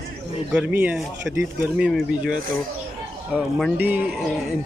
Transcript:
गर्मी है, शदीद गर्मी में भी जो है तो मंडी।